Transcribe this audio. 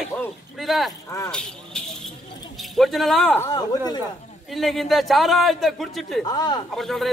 புரியுதா? ஒரிஜினலா? இன்னைக்கு இந்த சாராயத்தை குடிச்சிட்டு அப்புறம் சொல்றேன்.